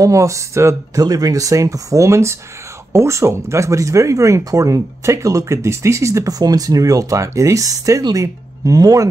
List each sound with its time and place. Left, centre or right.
0.0 s speech: right
1.0 s speech: right
6.3 s speech: right